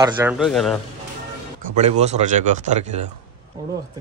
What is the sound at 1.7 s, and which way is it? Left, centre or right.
Speech, centre.